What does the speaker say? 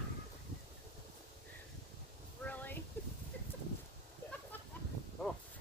Really? Come on.